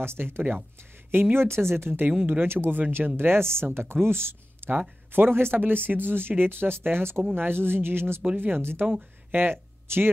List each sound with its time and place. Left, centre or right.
0.0 s speech: right
3.2 s speech: right
4.6 s speech: right